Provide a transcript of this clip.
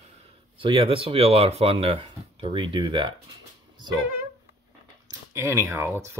So yeah, this will be a lot of fun to redo that. So anyhow, let's